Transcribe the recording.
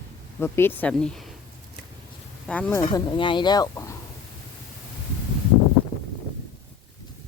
บ่ปิดสำนี่ 3 มื้อเพิ่นก็ใหญ่แล้ว